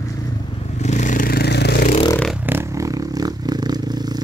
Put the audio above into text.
(no speech)